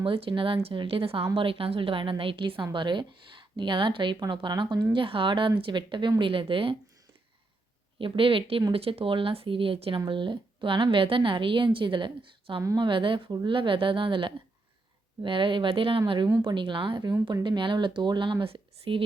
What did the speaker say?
போது சின்னதாக இருந்துச்சுன்னு சொல்லிட்டு இதை சாம்பார் வைக்கலாம்னு சொல்லிட்டு வாங்கிட்டு வந்தேன், இட்லி சாம்பார். நீங்கள் அதான் ட்ரை பண்ண போகிறேன். ஆனால் கொஞ்சம் ஹார்டாக இருந்துச்சு, வெட்டவே முடியல. இது எப்படியோ வெட்டி முடித்து தோல்லாம் சீவியாச்சு நம்மள. ஆனால் விதை நிறைய இருந்துச்சு இதில், செம்ம விதை, ஃபுல்லாக விதை தான் இதில். விதையெல்லாம் நம்ம ரிமூவ் பண்ணிக்கலாம். ரிமூவ் பண்ணிட்டு மேலே உள்ள தோல்லாம் நம்ம சீவி.